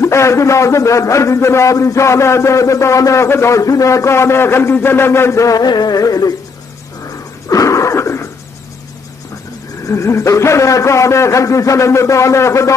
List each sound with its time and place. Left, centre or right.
0.0 s a man's voice: left
7.4 s cough: left
9.8 s a man's voice: left